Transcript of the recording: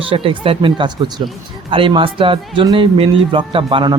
একটা এক্সাইটমেন্ট কাজ করছিল। আর এই মাছটার জন্যই মেনলি ব্লগটা বানানো।